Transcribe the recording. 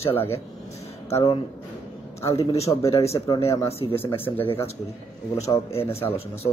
লাগে, কারণ আলটিমেটলি সব বেটা রিসেপ্টর নিয়ে আমরা সিভিএস ম্যাক্সিমাম জায়গায় কাজ করি, ওগুলো সব এএনএস আলোচনা। সো।